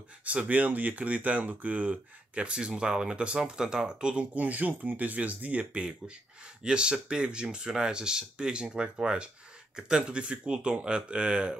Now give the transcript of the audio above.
Sabendo e acreditando que é preciso mudar a alimentação. Portanto, há todo um conjunto, muitas vezes, de apegos. E esses apegos emocionais, esses apegos intelectuais, que tanto dificultam